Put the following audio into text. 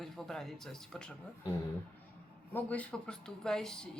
Wyobrazić, co jest ci potrzebne. Mogłeś po prostu wejść.